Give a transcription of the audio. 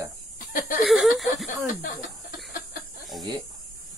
Agi.